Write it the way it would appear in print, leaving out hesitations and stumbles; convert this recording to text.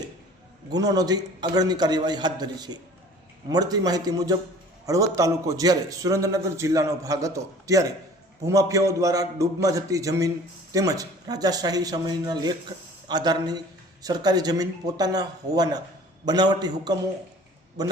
ગુનો નોંધી આગળની કાર્યવાહી હાથ ધરી છે. મળતી માહિતી મુજબ હળવદ તાલુકો જ્યારે સુરેન્દ્રનગર જિલ્લાનો ભાગ હતો ત્યારે ભૂમાફિયાઓ દ્વારા ડૂબમાં જતી જમીન તેમજ રાજાશાહી સમયના લેખ આધારની સરકારી જમીન પોતાના હોવાના બનાવટી હુકમો.